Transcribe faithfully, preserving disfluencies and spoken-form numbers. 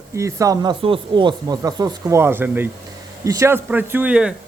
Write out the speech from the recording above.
І сам насос осмос, насос скважинний. І зараз працює.